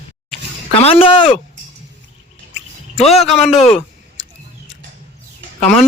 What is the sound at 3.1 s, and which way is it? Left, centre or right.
Speech, centre.